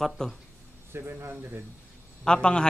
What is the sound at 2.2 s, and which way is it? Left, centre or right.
Speech, centre.